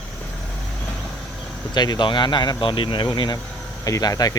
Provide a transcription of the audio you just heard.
สนใจติดต่องานได้นะครับดอนดินอะไรพวกนี้นะครับ ID ไลน์ใต้คลิป